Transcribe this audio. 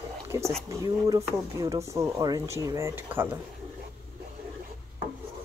It gives this beautiful, beautiful orangey red color.